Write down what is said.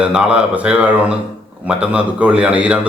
നാളെ പെസഹ വ്യാഴമാണ്, മറ്റന്നാൾ ദുഃഖവെള്ളിയാണ്. ഈ രണ്ട്